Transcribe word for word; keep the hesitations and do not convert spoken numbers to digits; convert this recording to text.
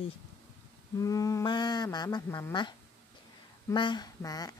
Ma mã ma mà ma ma mã.